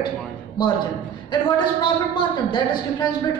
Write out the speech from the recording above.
Margin. And what is profit margin? That is difference between